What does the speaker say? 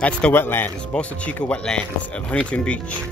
That's the wetlands, Bolsa Chica wetlands of Huntington Beach.